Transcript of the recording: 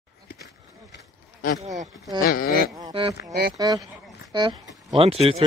1, 2, 3.